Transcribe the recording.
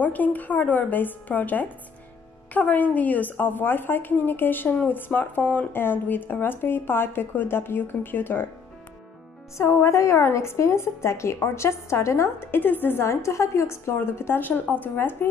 Working hardware-based projects, covering the use of Wi-Fi communication with smartphone and with a Raspberry Pi Pico W computer. So whether you're an experienced techie or just starting out, it is designed to help you explore the potential of the Raspberry